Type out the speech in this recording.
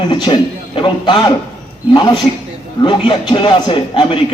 দিচ্ছেন এবং তার মানসিক রোগী এক ছেলে আছে আমেরিকা।